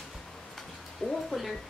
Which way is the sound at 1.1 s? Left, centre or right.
Centre.